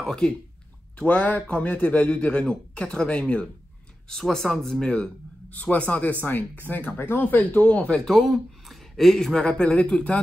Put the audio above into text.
OK, toi, combien t'évalues des rénos? 80 000, 70 000, 65, 50. Fait que là, on fait le tour, on fait le tour. Et je me rappellerai tout le temps.